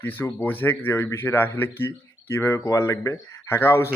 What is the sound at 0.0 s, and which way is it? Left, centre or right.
A man's voice, left.